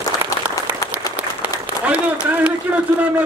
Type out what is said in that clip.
अहिले काङ्ग्रेसले किन चुनाव?